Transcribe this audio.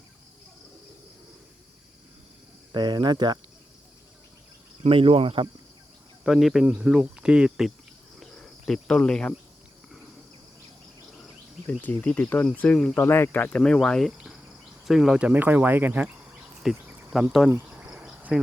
แต่น่าจะ ไม่ร่วงนะครับ ต้นนี้เป็นลูกที่ติดต้นเลยครับ เป็นกิ่งที่ติดต้น ซึ่งตอนแรกกะจะไม่ไว้ ซึ่งเราจะไม่ค่อยไว้กันฮะ ติดลำต้น ซึ่ง